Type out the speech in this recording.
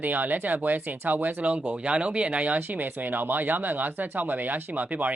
သင်းဟာလက်ကျန်ပွဲစဉ်6ပွဲစလုံးကိုရာနှုန်းပြည့်အနိုင်ရရှိမယ်ဆိုရင်တော့မှရမှတ်56မှတ်ပဲရရှိမှာဖြစ်ပါတယ်။